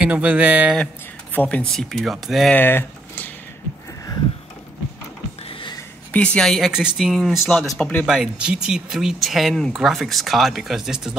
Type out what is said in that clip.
Over there, 4-pin CPU up there. PCIe X16 slot that's populated by a GT310 graphics card because this does